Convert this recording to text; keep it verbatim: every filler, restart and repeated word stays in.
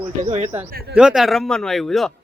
જો હેતા, જો તાર રમવાનું આવ્યું જો.